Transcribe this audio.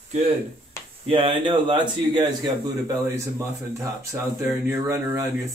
Good. Yeah, I know lots of you guys got Buddha bellies and muffin tops out there, and you're running around, you're